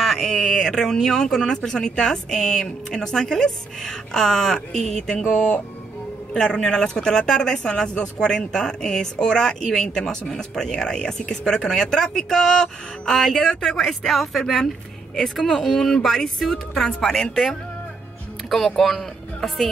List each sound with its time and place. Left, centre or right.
0.0 s speech: centre
5.1 s speech: left
6.3 s speech: centre
18.8 s speech: centre